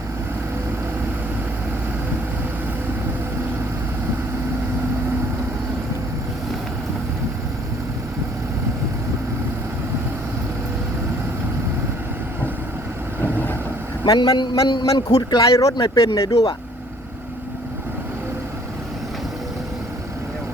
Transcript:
มันขุดไกลรถไม่เป็นเนี่ยดูอ่ะ